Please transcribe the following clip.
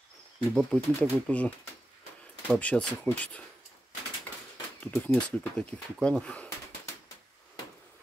Любопытный такой тоже, пообщаться хочет. Тут их несколько таких туканов.